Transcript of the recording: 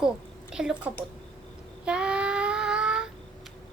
헬로카봇. 야.